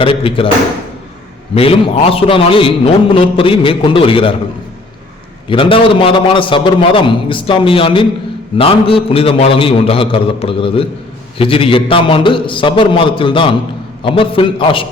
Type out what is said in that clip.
கடைபிடிக்கிறார்கள். மேலும் ஆசுரா நாளில் நோன்பு நோற்பதையும் மேற்கொண்டு வருகிறார்கள். இரண்டாவது மாதமான சபர் மாதம் இஸ்லாமிய ஆண்டின் 4 புனித மாதங்களில் ஒன்றாக கருதப்படுகிறது. ஹிஜ்ரி 8ஆம் ஆண்டு சபர் மாதத்தில்தான் அமர் பின் ஆஷ்